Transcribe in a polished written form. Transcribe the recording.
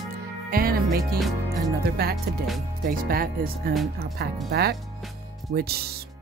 And I'm making another bat today. Today's bat is an alpaca bat, which